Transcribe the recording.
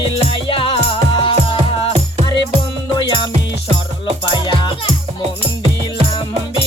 বিলাইয়া। আরে বন্ধু আমি সরল পাইয়া মন দিলাম।